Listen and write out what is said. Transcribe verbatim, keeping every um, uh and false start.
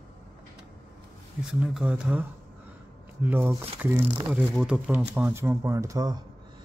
इसने कहा था लॉक स्क्रीन, अरे वो तो पांचवा पॉइंट था।